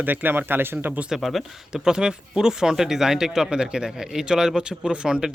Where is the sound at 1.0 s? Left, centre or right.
Centre.